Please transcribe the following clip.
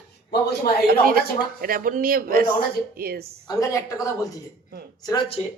মা বলছি মা, এটা অন আছে মা? র্যাবন নিয়ে। এটা on আছে? ইয়েস। আমি খালি একটা কথা বলছি, সেটা হচ্ছে।